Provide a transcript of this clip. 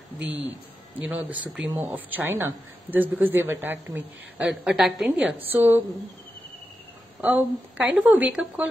The Supremo of China, just because they've attacked India. So, kind of a wake-up call.